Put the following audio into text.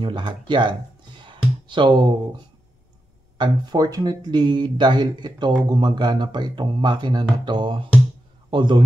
Lahat yan. So, unfortunately, dahil ito gumagana pa itong makina na to, although